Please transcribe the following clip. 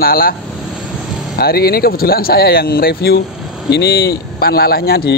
Lalah. Hari ini kebetulan saya yang review ini panlalahnya di